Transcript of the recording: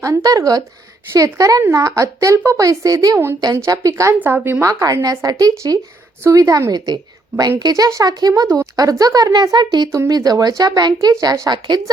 अंतर्गत शेतकऱ्यांना अत्यल्प पैसे देऊन त्यांच्या पिकांचा विमा काढण्यासाठीची सुविधा मिळते. बँकेच्या शाखेमधून अर्ज करण्यासाठी तुम्ही जवळच्या बँकेच्या शाखेत.